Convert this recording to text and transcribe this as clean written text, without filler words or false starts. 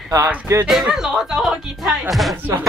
啊，跟住你咩攞走我吉他嚟？